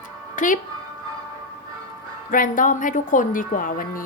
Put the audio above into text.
คลิป random ให้ทุกคนดีกว่าวันนี้